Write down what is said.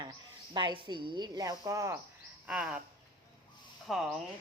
บายสีแล้วก็ ของ